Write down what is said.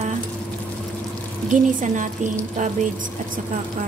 Ginisa nating cabbage at saka.